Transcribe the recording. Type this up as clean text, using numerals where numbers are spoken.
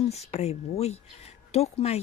Spre voi, tocmai.